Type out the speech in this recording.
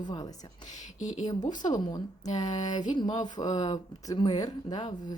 І був Соломон, він мав мир, да,